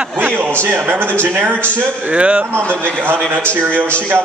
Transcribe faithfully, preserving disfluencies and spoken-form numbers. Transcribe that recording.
Wheels, yeah. Remember the generic shit? Yeah. I'm on the Honey Nut Cheerios. She got